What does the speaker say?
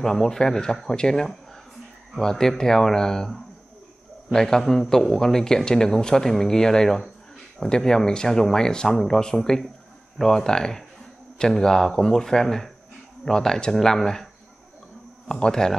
Và MOSFET thì chắc khó chết lắm. Và tiếp theo là đây, các tụ, các linh kiện trên đường công suất thì mình ghi ra đây rồi. Và tiếp theo mình sẽ dùng máy hiện sóng mình đo xung kích, đo tại chân G của MOSFET này, đo tại chân 5 này, hoặc có thể là.